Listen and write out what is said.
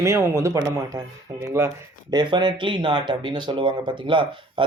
அவங்க வந்து பண்ண மாட்டாங்க. ஓகேங்களா? டெஃபினெட்லி not அப்படின்னு சொல்லுவாங்க பார்த்தீங்களா?